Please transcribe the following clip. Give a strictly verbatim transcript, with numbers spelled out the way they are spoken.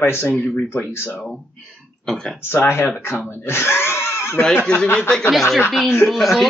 By saying you reap what you sow. Okay. So I have it coming. Right? Because if you think about it. Mister Bean Boozled.